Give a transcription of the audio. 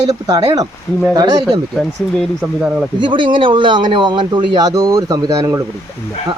തടയണം, തടയാതിരിക്കാൻ പറ്റും. ഫെൻസിങ് വേലി സംവിധാനങ്ങളൊക്കെ ഇതിവിടെ ഇങ്ങനെയുള്ള അങ്ങനത്തെ ഉള്ള യാതൊരു സംവിധാനങ്ങളും ഇവിടെ ഇല്ല.